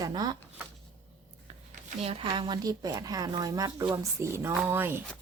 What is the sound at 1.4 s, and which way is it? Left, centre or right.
Speech, right.